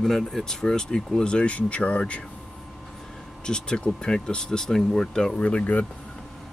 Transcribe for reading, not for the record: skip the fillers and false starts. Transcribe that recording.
It its first equalization charge. Just tickled pink. This thing worked out really good.